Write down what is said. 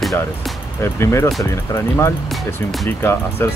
Pilares. El primero es el bienestar animal, eso implica hacer